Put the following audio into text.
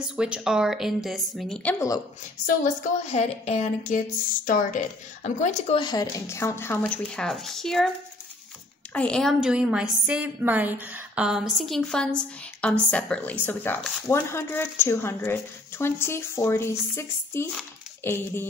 Which are in this mini envelope. So let's go ahead and get started. I'm going to go ahead and count how much we have here. I am doing my sinking funds separately. So we got 100, 200, 20, 40, 60, 80,